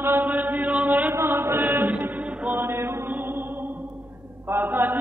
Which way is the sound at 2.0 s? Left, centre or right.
Right.